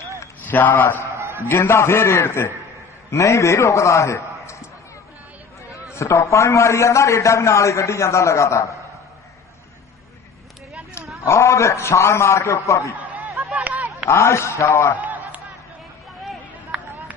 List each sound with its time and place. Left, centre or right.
0.4 s a man's voice: left
5.7 s a man's voice: left
11.2 s a man's voice: left
13.6 s a sound: right
14.1 s a man's voice: left
15.0 s a sound: right